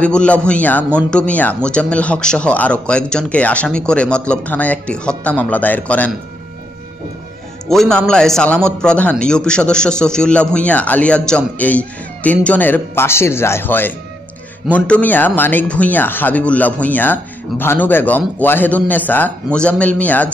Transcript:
হাবিবুল্লাহ ভূঁইয়া, মন্টু মিয়া, মোজাম্মেল হক সহ আরও কয়েকজনকে আসামি করে মতলব থানায় একটি হত্যা মামলা দায়ের করেন। ওই মামলায় সালামত প্রধান, ইউপি সদস্য সফিউল্লাহ ভূঁইয়া, আলী আজম এই তিনজনের ফাঁসির রায় হয়। মন্টু মিয়া, মানিক ভূঁইয়া, হাবিবুল্লাহ ভূঁইয়া, ভানু বেগম, ওয়াহেদুন্নেসা, মুজাম্মেল মিয়া।